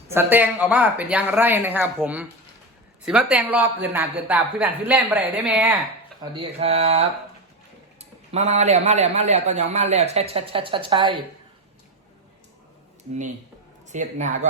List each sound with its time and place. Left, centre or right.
0.1 s speech: centre
6.3 s a man's voice: centre
13.9 s speech: right